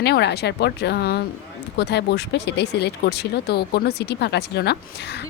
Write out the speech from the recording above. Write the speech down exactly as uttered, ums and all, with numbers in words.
ওরা আসার পর কোথায় বসবে সেটাই সিলেক্ট করছিল, তো কোনো সিটই ফাঁকা ছিল না।